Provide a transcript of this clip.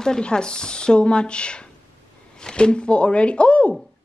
That it has so much info already. Oh!